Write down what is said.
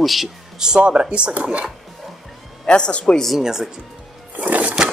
Sobra isso aqui, ó. Essas coisinhas aqui.